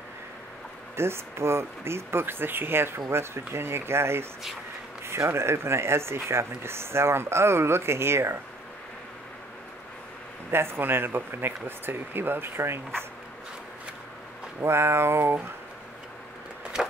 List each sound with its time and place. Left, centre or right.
0.9 s speech: right
10.5 s speech: right
14.6 s speech: right